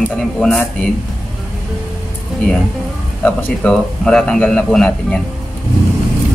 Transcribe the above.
Tanggalin po natin. Ayan. Tapos ito, matatanggal na po natin yan.